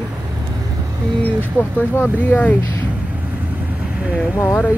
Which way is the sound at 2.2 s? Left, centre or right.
Left.